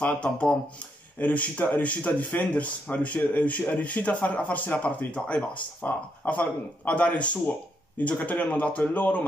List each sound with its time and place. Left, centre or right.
0.0 s speech: centre